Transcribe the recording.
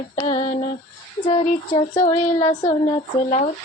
नटन. जरीच्या चोळीला सोन्याचं लावते.